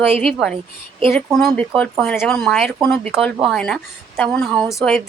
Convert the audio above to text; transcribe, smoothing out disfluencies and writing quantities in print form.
ওয়াইফই পারে। এর কোনো বিকল্প হয় না। যেমন মায়ের কোনো বিকল্প হয় না, তেমন হাউসওয়াইফ।